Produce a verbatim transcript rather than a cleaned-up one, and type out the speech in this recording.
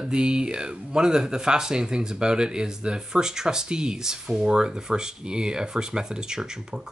The uh, one of the, the fascinating things about it is the first trustees for the first uh, First Methodist Church in Port.